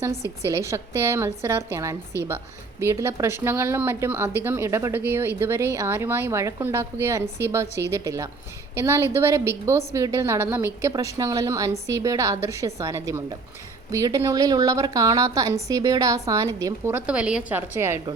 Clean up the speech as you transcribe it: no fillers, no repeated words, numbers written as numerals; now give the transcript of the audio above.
6-ലെ ശക്തയായ മത്സരാർത്ഥിയാണ് അൻസിബ. വീട്ടിലെ പ്രശ്നങ്ങളിലും മറ്റും അധികം ഇടപെടുകയോ ഇതുവരെ ആരുമായി വഴക്കുണ്ടാക്കുകയോ അൻസിബ ചെയ്തിട്ടില്ല. എന്നാൽ ഇതുവരെ ബിഗ് ബോസ് വീട്ടിൽ നടന്ന മിക്ക പ്രശ്നങ്ങളിലും അൻസിബയുടെ അദൃശ്യ സാന്നിധ്യമുണ്ട്. വീട്ടിനുള്ളിലുള്ളവർ കാണാത്ത അൻസിബയുടെ ആ സാന്നിധ്യം പുറത്ത് വലിയ ചർച്ചയായിട്ടുണ്ട്.